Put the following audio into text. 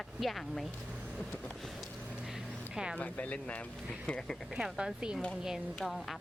กอย่างไหม แถม มากได้เล่นน้ำ แถมตอน4 โมงเย็นจอง